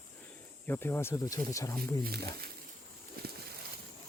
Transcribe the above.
옆에 와서도 저도 잘 안 보입니다.